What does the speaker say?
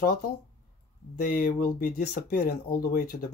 Throttle, they will be disappearing all the way to the